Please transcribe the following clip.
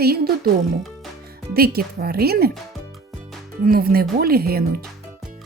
Їх додому. Дикі тварини в неволі гинуть.